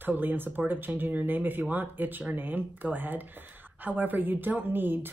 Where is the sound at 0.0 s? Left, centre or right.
Right.